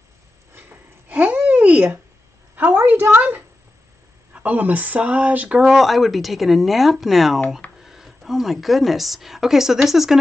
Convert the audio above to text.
Hey, how are you, Don? Oh, a massage, girl. I would be taking a nap now. Oh my goodness. Okay, so this is going